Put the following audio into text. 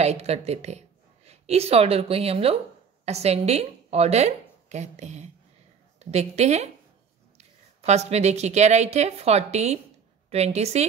Right करते थे। इस ऑर्डर को ही हम लोग असेंडिंग ऑर्डर कहते हैं। तो देखते हैं, फर्स्ट में देखिए क्या राइट है, 14, 26।